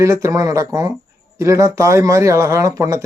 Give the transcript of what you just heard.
திருமணம் நடக்கும். இல்லைன்னா தாய் மாதிரி அழகான பொண்ணை.